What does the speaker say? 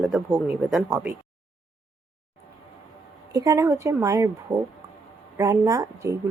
আলাদা ভোগ নিবেদন হবে। এখানে হচ্ছে মায়ের ভোগ রান্না যেগুলো।